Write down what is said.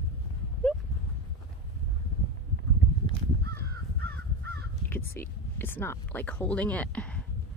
You can see it's not like holding it.